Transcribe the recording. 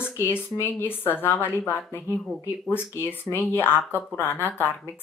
उस केस में ये सजा वाली बात नहीं होगी, उस केस में ये आपका पुराना कार्मिक।